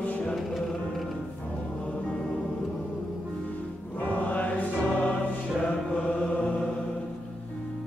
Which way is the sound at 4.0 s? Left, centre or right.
Left.